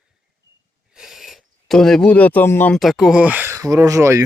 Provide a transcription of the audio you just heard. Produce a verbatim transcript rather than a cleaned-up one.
То не буде там нам такого врожаю.